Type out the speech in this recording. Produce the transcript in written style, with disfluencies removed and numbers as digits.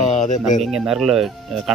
ನಮ್ಗೆ ಹಿಂಗೆ ನರಳು.